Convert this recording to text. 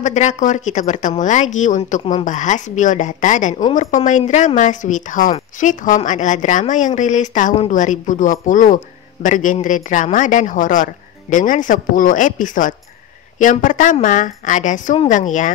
Drakor, kita bertemu lagi untuk membahas biodata dan umur pemain drama Sweet Home. Sweet Home adalah drama yang rilis tahun 2020, bergenre drama dan horor, dengan 10 episode. Yang pertama ada Sung Gang Yang.